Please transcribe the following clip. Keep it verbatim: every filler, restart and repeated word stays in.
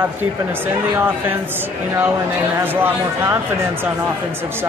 Keeping us in the offense, you know, and, and has a lot more confidence on offensive side.